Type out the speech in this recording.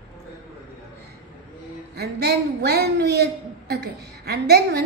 And then when